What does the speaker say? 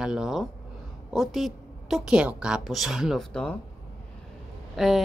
Μυαλό ότι το καίω κάπως όλο αυτό.